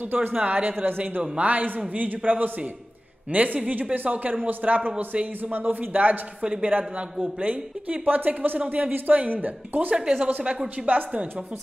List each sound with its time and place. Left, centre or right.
0.4 s a man's voice: right
1.3 s a man's voice: right
6.6 s a man's voice: right
9.9 s a woman's voice: right
10.8 s a woman's voice: centre